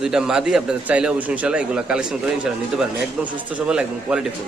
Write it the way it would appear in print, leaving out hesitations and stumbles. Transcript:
দুইটা মাদি, আপনাদের চাইলে অবশ্যই ইনশাল্লাহ এগুলো কালেকশন করে ইনশাল্লাহ নিতে পারেন। একদম সুস্থ সবল, একদম কোয়ালিটি ফুল।